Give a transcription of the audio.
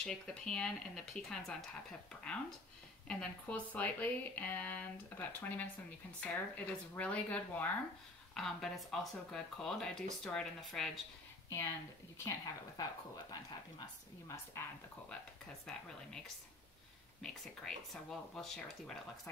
Shake the pan and the pecans on top have browned, and then cool slightly, and about 20 minutes and you can serve. It is really good warm, but it's also good cold. I do store it in the fridge, and you can't have it without Cool Whip on top. You must add the Cool Whip because that really makes it great. So we'll share with you what it looks like.